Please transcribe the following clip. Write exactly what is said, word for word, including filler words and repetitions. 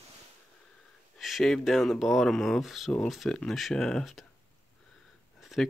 Shaved down the bottom of so it'll fit in the shaft. Thick.